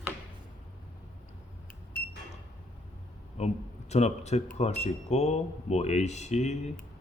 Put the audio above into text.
전압 체크할 수 있고, 뭐 AC.